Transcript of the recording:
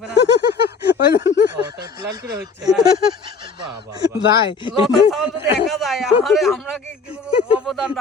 Plan করে হচ্ছে। বাহ বাহ। ভাই। লতা ছাগল যদি একা যায়, আমরা কি কিছু অবদান।